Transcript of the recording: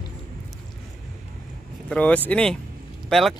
Terus ini pelek.